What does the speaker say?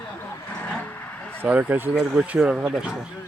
Sarı keçiler göçüyor arkadaşlar.